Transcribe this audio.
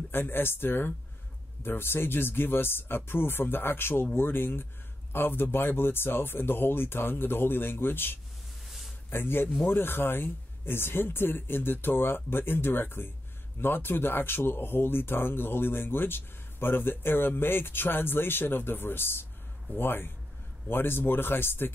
And Esther, the sages give us a proof from the actual wording of the Bible itself in the holy tongue, the holy language. And yet Mordechai is hinted in the Torah, but indirectly. Not through the actual holy tongue, the holy language, but of the Aramaic translation of the verse. Why? Why does Mordechai stick